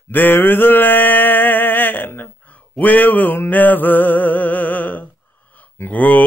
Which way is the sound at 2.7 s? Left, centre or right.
Left.